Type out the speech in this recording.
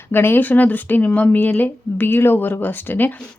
ಗಣೇಶನ ದೃಷ್ಟಿ ನಿಮ್ಮ ಮೇಲೆ ಬೀಳೋವರೆಗೂ ಅಷ್ಟೇ.